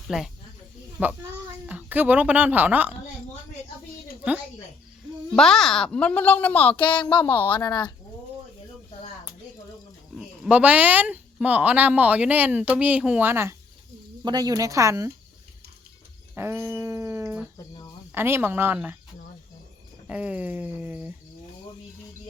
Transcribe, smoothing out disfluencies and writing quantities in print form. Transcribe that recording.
แหละ บอก อ้าว คือบ่ลงไปนอนเฝ้าเนาะ ฮะ บ้า มันลงในหม้อแกงบ่ หม้ออันนั้นน่ะ โอ้ย อย่าลงตารางเด้ เขาลงในหม้อแกง บ่แม่น หม้อนะ หม้ออยู่ในอันตัวมีหัวน่ะ บ่ได้อยู่ในขัน เออ เพิ่นนอน อันนี้หม่องนอนน่ะ นอน เออ โอ้ มีบีเดี